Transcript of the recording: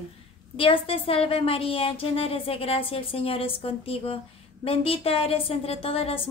Dios te salve María, llena eres de gracia, el Señor es contigo. Bendita eres entre todas las